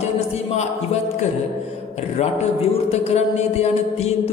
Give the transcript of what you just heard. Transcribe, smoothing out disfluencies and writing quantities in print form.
සංචරණ සීමා ඉවත් කර රට විවෘත කරන්නේද යන තීන්දුව.